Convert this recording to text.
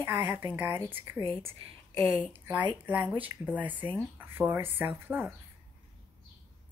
I have been guided to create a light language blessing for self-love.